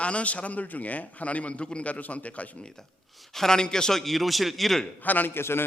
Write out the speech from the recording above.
많은 사람들 중에 하나님은 누군가를 선택하십니다. 하나님께서 이루실 일을 하나님께서는.